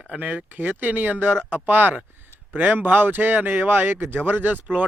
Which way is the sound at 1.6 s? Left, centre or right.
Right.